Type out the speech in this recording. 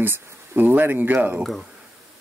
Letting go.